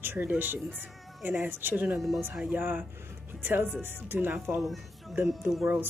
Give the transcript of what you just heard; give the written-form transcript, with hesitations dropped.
Traditions. And as children of the Most High Yah, he tells us, do not follow the world's